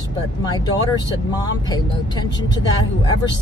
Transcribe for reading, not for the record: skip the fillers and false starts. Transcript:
But my daughter said, Mom, pay no attention to that. Whoever